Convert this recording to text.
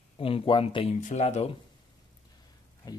Un guante inflado. Ahí.